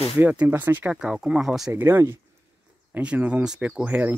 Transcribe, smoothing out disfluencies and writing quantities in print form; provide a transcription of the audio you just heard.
Por ver, tem bastante cacau. Como a roça é grande, a gente não vamos percorrer ela.